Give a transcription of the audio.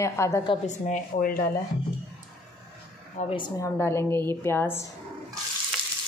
आधा कप इसमें ऑयल डाला है। अब इसमें हम डालेंगे ये प्याज।